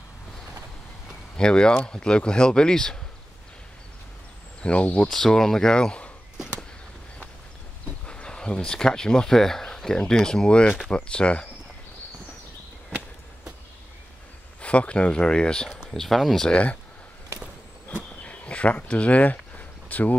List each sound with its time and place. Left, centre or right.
1.3 s speech: centre
4.6 s speech: centre
5.1 s speech: centre
8.1 s speech: centre
14.6 s speech: left
15.9 s speech: centre
16.4 s speech: left
18.2 s a sound: left